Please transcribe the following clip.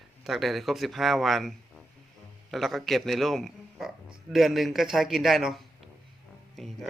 ตากแดดให้ครบ 15 วัน แล้วเราก็เก็บในร่ม เดือนหนึ่งก็ใช้กินได้เนาะ นี่